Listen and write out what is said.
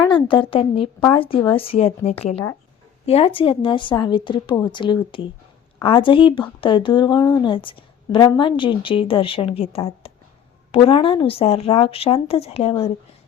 त्यानंतर त्यांनी 5 दिवस यज्ञ केला. याच यज्ञात सावित्री पोहोचली होती. आजही भक्त दूरवरूनच ब्रह्माजींचे दर्शन घेतात. पुराणानुसार राग शांत झाल्यावर.